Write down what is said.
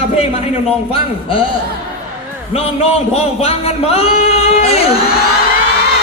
เพลงมาให้น้องๆฟัง เออ น้องๆพร้อมฟังกันไหม